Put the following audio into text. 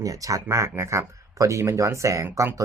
เนี่ยชัดมากนะครับ พอดีมันย้อนแสงกล้องตัว